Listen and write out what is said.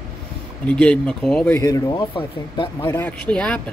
And he gave him a call. They hit it off. I think that might actually happen.